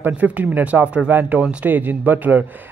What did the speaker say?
Happened 15 minutes after went on stage in Butler.